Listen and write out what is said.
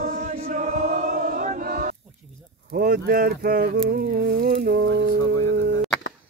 خود در فغونو.